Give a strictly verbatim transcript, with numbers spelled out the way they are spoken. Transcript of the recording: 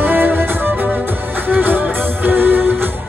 (no speech)